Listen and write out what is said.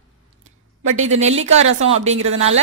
But இது நெல்லிக்காய் ரசம் அப்படிங்கிறதுனால.